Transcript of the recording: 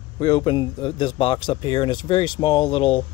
We open this box up here, and it's a very small little